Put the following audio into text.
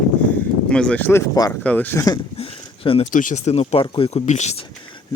Ми зайшли в парк, але ще не в ту частину парку, яку більшість.